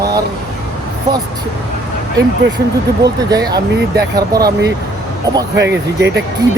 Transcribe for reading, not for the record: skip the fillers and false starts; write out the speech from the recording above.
আর first impression যদি বলতে যাই, আমি দেখার পর আমি অবাক হয়ে গেছি যে এটা কি।